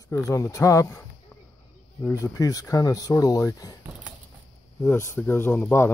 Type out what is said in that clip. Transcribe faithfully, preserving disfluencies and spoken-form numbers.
This goes on the top. There's a piece kind of sort of like this that goes on the bottom.